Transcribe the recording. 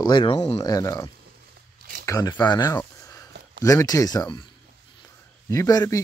Later on, and come to find out, let me tell you something. You better be